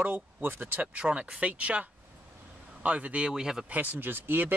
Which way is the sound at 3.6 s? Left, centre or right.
Right.